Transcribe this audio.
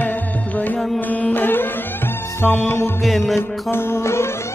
ඈත්ව යන්නට සමුගෙන කවුරුත්.